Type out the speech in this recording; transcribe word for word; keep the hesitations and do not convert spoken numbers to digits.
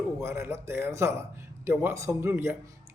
उभारायला तयार झाला. तेव्हा समजून घ्या.